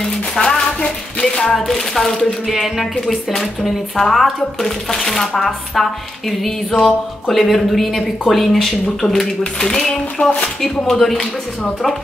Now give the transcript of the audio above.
Nelle insalate, le carote julienne, anche queste le metto nelle insalate, oppure se faccio una pasta, il riso con le verdurine piccoline ci butto due di queste dentro. I pomodorini, questi sono troppo